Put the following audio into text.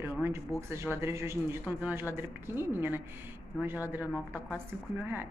Grande, boa, essas geladeiras de hoje em dia estão vendo uma geladeira pequenininha, né? E uma geladeira nova tá quase R$ 5.000.